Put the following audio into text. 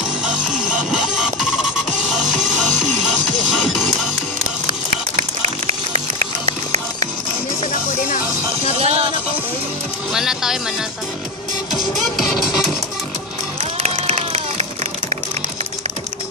Ano sa ako din na. Nagpalaw na ko. Manata oy, manata.